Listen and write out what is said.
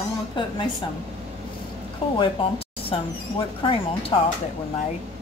I'm going to put me some Cool Whip on some whipped cream on top that we made.